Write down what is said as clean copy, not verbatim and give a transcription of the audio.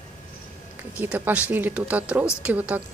Какие-то пошли ли тут отростки, вот так.